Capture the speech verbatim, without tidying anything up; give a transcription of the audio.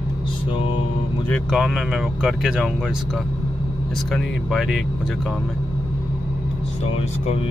सो, मुझे काम है, मैं वो करके जाऊंगा। इसका इसका नहीं, बाहर एक मुझे काम है। सो, इसको भी।